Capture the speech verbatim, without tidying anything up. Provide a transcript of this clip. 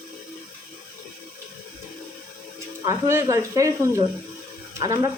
আসলে সেই সুন্দর। আর আমরা।